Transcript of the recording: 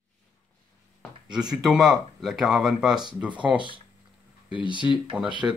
Je suis Thomas, la Caravane Passe de France. Et ici, on achète.